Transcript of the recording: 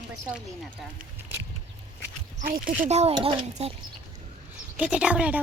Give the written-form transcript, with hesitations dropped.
बसवली ना आता. अरे, किती ढवळ्या ढवळ्या झाल्या, किती ढवळ्या.